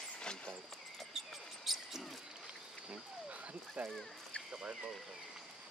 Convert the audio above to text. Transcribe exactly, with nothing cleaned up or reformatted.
អត់ទៅ អត់ទៅ។ ចាប់ហើយបងទៅ។